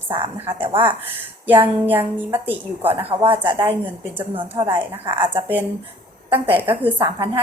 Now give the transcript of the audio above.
13 นะคะ แต่ว่ายังมีมติอยู่ก่อนนะคะ ว่าจะได้เงินเป็นจำนวนเท่าไหร่นะคะ อาจจะเป็นตั้งแต่ก็คือ